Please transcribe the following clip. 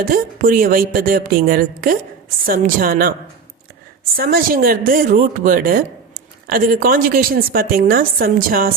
புரிய வைப்பது அப்படிங்கிறதுக்கு சம்ஜானா. சமஜுங்கிறது ரூட் வேர்டு. அதுக்கு கான்ஜுகேஷன்ஸ் பார்த்தீங்கன்னா சம்ஜா,